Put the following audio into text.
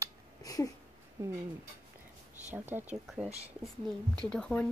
Shout out your crush's name to the whole.